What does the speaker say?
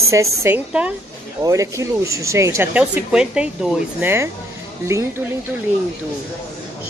60, olha que luxo, gente. Até os 52, né? Lindo, lindo, lindo.